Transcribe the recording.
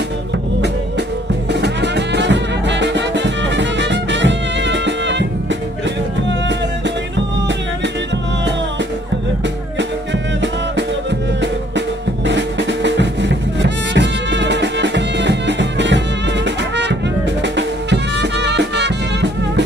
Recuerdo inolvidable que ha quedado de tu amor.